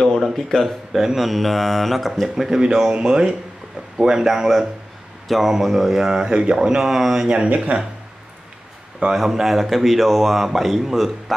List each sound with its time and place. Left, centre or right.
0.5 s speech: left
0.9 s a man's voice: centre
2.6 s speech: centre
7.4 s speech: right
9.1 s a man's voice: centre